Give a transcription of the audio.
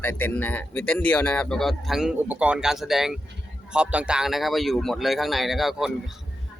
ในเต็นท์นะฮะมีเต็นท์เดียวนะครับ แล้วก็ทั้งอุปกรณ์การแสดง prop ต่างๆนะครับก็อยู่หมดเลยข้างในแล้วก็คน